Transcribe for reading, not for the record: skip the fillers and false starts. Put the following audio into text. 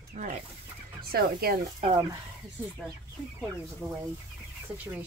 All right, so again, this is the 3/4 of the way situation.